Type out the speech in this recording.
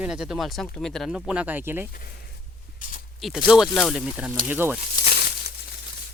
तुम्हाला सांगतो मित्रांनो, पुन्हा काय केलंय, इथं गवत लावलं मित्रांनो, हे गवत.